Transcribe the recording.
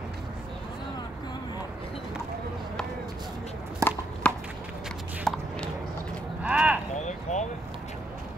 Call it, call it.